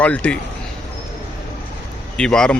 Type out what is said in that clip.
Quality ఈ వారం.